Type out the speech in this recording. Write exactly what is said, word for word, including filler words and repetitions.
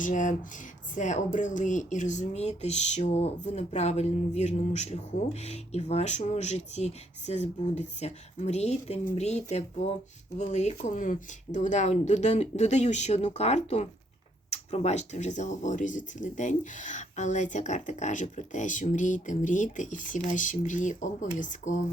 Вже це обрели і розумієте, що ви на правильному, вірному шляху, і в вашому житті все збудеться. Мрійте, мрійте по великому. Додаю, додаю ще одну карту. Пробачте, вже заговорюю за цілий день, але ця карта каже про те, що мрійте, мрійте, і всі ваші мрії обов'язково.